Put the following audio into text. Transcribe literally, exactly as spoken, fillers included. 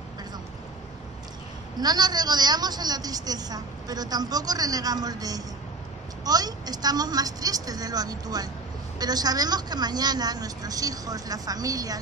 Perdón. No nos regodeamos en la tristeza, pero tampoco renegamos de ella. Hoy estamos más tristes de lo habitual, pero sabemos que mañana nuestros hijos, la familia,